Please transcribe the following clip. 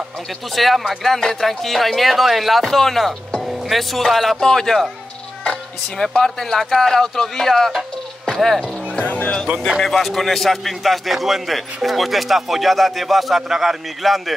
Aunque tú seas más grande, tranquilo, hay miedo en la zona. Me suda la polla. Y si me parten la cara otro día. ¿Dónde me vas con esas pintas de duende? Después de esta follada te vas a tragar mi glande.